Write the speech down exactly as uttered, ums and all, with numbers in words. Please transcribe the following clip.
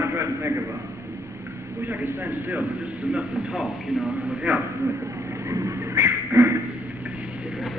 I tried to think about. I wish I could stand still, but just enough to talk, you know, it would help.